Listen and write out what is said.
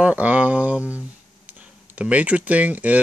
The major thing